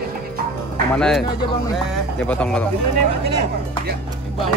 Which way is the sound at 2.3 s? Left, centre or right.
Centre.